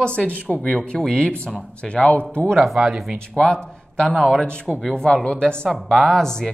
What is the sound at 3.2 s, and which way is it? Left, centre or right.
Speech, centre.